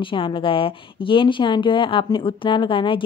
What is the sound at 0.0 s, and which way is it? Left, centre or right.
A woman's voice, left.